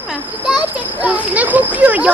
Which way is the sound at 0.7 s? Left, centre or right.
Centre.